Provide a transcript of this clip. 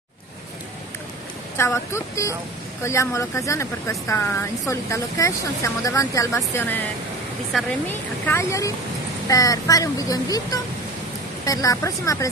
Ciao a tutti, cogliamo l'occasione per questa insolita location. Siamo davanti al bastione di San Remy a Cagliari per fare un video invito per la prossima presenza.